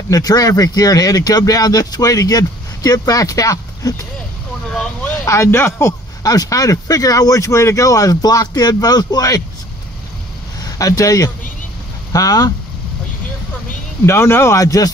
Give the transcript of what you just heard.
In the traffic here and had to come down this way to get back out. Yeah, you're going the wrong way. I know. I was trying to figure out which way to go. I was blocked in both ways. I tell you. Huh? Are you here for a meeting? No, I just